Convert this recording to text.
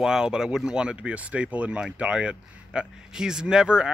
While, but I wouldn't want it to be a staple in my diet. He's never